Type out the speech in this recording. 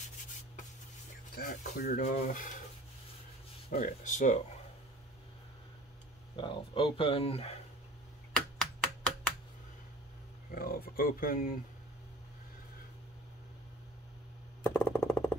Get that cleared off. Okay, so valve open, valve open.